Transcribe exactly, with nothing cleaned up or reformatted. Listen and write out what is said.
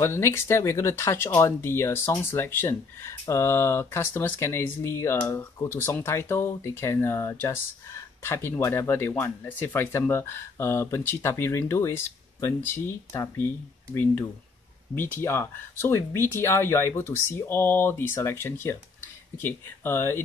For the next step, we're going to touch on the uh, song selection. Uh, customers can easily uh, go to song title. They can uh, just type in whatever they want. Let's say, for example, uh, Benci Tapi Rindu is Benci Tapi Rindu, B T R. So with B T R, you are able to see all the selection here. Okay, uh, it